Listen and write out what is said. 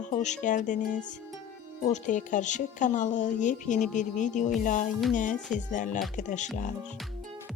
Hoş geldiniz. Ortaya Karışık kanalı yepyeni bir video ile yine sizlerle arkadaşlar.